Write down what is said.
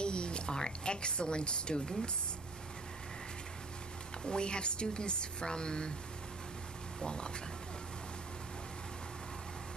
Are excellent students. We have students from all over.